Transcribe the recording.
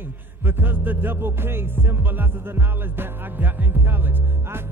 Because the double K symbolizes the knowledge that I got in college. I